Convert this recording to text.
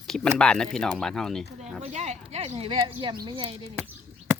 คลิปมันบ้านนะพี่น้องบ้านเฮานี่ แสดง ครับ ว่าย่ายให้แวะเยี่ยมไม่ใหญ่เด้นี่